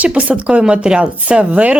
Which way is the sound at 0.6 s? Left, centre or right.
Centre.